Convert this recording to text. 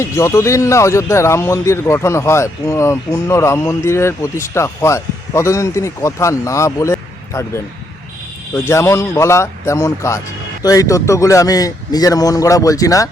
যতদিন না অযোধ্যায় রাম মন্দির গঠন হয়, পূর্ণ রাম মন্দিরের প্রতিষ্ঠা হয়, ততদিন তিনি কথা না বলে থাকবেন। তো যেমন বলা তেমন কাজ। তো এই তথ্যগুলো আমি নিজের মন গড়া বলছি না।